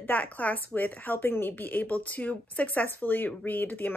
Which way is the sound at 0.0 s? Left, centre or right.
Left.